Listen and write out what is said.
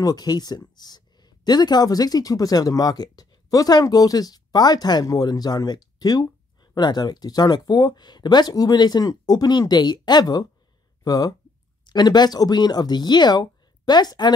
Locations. This accounts for 62% of the market. First time gross is 5 times more than John Wick 2. Well, not John Wick 2, John Wick 4. The best opening day ever, and the best opening of the year. Best